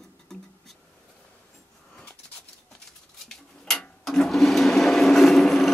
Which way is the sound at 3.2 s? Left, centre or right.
Centre.